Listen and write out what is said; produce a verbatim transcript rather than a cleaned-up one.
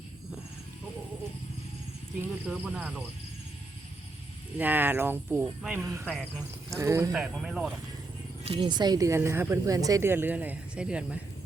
โอ้โอ้โอ้จริงด้วยเธอบ่น่าโหลด น่าลองปลูก ไม่มันแตกไงถ้าลูกมันแตกมันไม่รอดหรอก นี่ไส้เดือนนะคะเพื่อนๆไส้เดือนหรืออะไรอะไส้เดือนไหม